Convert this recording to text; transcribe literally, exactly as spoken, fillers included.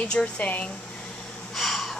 Major thing.